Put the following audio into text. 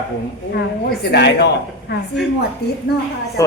ผมโอ้ยเสียดายเนาะ ค่ะ สี่งวดติดเนาะพระอาจารย์